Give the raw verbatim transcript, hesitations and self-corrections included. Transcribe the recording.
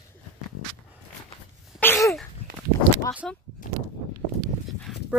Awesome.